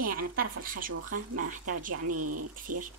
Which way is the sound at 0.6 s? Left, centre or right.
Right.